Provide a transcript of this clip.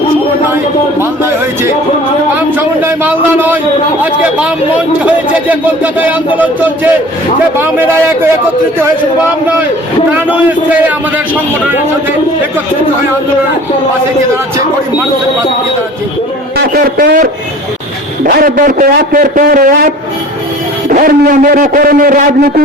সমন্বয় মালদায় হয়েছে। বাম সমন্বয় মালদা নয়, আজকে বাম মঞ্চ হয়েছে, যে কলকাতায় আন্দোলন চলছে, যে বামেরা একত্রিত হয়ে, শুধু বাম নয়, ডানও এসছে আমাদের সংগঠনের সাথে একত্রিত হয়ে আন্দোলনের পাশে গিয়ে দাঁড়াচ্ছে, গরিব মানুষের পাশে গিয়ে দাঁড়াচ্ছে। আসার পর ভারতবর্ষে একের পর এক ধর্মীয় মেরুকরণের রাজনীতি।